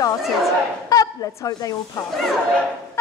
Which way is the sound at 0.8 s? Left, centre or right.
Left.